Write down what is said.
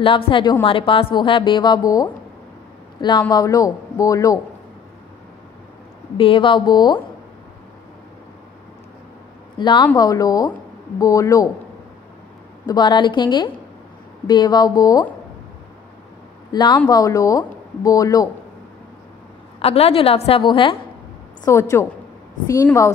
लफ्ज़ है जो हमारे पास वो है बेवा बो लाम वाव लो बोलो। बेवा बो लाम वाव लो बोलो। दोबारा लिखेंगे बेवा बो लाम वाव लो बोलो। अगला जो लफ्ज़ है वो है सोचो। सीन वाव।